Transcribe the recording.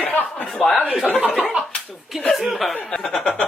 무슨 마약인가 이게? 웃긴다 정말.